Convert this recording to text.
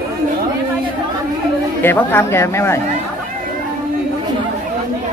Kìa bốc thăm kìa mấy ơi.